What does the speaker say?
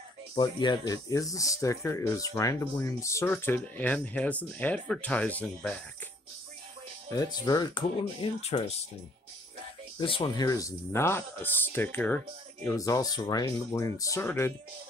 But yet it is a sticker. It was randomly inserted and has an advertising back. That's very cool and interesting. This one here is not a sticker. It was also randomly inserted.